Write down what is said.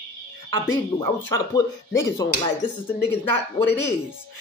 I been knew. I was trying to put niggas on. Like, this is the niggas not what it is.